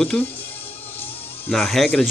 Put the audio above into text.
Na regra de